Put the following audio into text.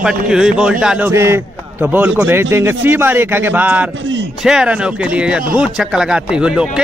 पटकी हुई बॉल डालोगे तो बॉल को भेज देंगे सीमा रेखा के बाहर 6 रनों के लिए। अद्भुत छक्का लगाते हुए लोकेश।